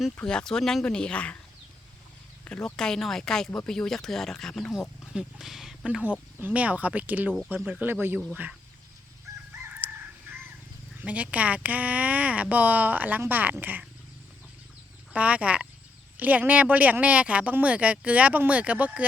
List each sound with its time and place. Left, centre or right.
0.2 s speech: centre
2.4 s speech: centre
6.0 s speech: centre
9.8 s crowing: centre
11.0 s speech: centre
15.1 s speech: centre